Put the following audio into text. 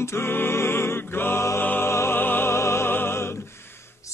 To God.